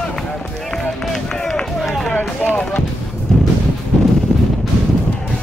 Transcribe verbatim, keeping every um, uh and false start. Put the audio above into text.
That's it. Ball.